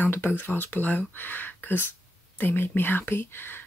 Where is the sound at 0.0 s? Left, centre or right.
Left.